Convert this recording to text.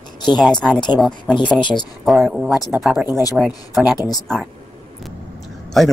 He has on the table when he finishes, or what the proper English word for napkins are. I even